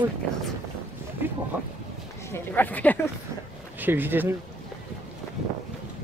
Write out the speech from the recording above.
What? She nearly ran me over. She didn't.